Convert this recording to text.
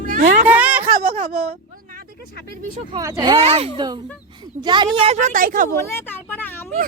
হ্যাঁ, খাবো খাবো। না দেখে সাপের বিষও খাওয়া যায়। একদম। যা নিয়ে আসবো তাই খাবো। বলে তারপরে আমি।